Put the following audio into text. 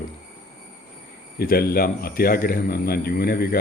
ഇതെല്ലാം അത്യാഗ്രഹമെന്ന.